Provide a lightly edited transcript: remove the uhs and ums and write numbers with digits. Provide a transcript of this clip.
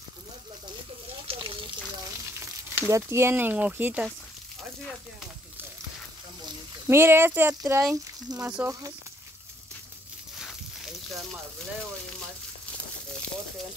Ya tienen hojitas. Ay, sí, ya tienen hojitas. Están bonitos. Mire, este ya trae más hojas. Ahí está más leo y más ejote.